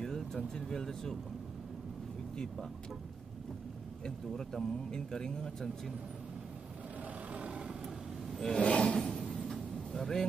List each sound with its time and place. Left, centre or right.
0.0 s vehicle: centre
0.7 s speech: centre
2.3 s speech: centre
4.0 s speech: centre
7.3 s vehicle: right
8.4 s a sound: centre
9.3 s vehicle: centre